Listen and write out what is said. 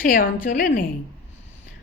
সে অঞ্চলে নেই।